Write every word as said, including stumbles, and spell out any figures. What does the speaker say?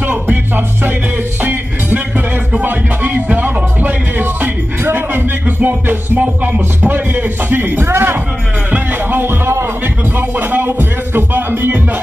Up, bitch, I say that shit. Nigga, Escobar, you easy, I don't play that shit. If them niggas want that smoke, I'ma spray that shit. Man, hold on, nigga going off. Escobar, me in the